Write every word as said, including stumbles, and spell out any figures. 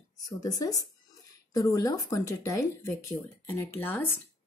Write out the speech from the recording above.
So this is the role of contractile vacuole. And at last,